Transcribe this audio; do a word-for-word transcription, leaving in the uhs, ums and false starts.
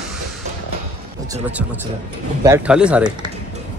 चलो चलो चलो, बैग ठा ले सारे।